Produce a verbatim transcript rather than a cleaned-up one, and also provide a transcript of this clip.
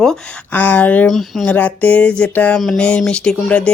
আর রাতে যেটা মানে মিষ্টি কুমড়া দিয়ে।